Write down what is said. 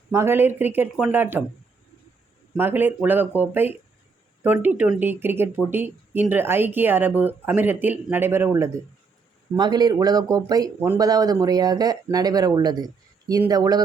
மகளிர் கிரிக்கெட் கொண்டாட்டம். மகளிர் உலகக்கோப்பை டுவெண்டி-டுவெண்டி கிரிக்கெட் போட்டி இன்று ஐக்கிய அரபு அமீரகத்தில் நடைபெற உள்ளது. மகளிர் உலகக்கோப்பை 9வது முறையாக நடைபெற உள்ளது. இந்த உலக.